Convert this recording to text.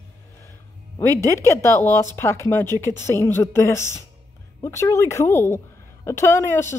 We did get that last pack magic, it seems, with this. Looks really cool. Eternatus